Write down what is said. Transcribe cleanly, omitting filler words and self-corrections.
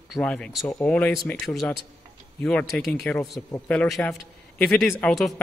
driving. So always make sure that you are taking care of the propeller shaft. If it is out of